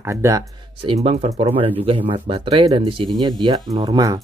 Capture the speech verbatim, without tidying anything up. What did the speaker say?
ada. Seimbang performa dan juga hemat baterai, dan di sininya dia normal.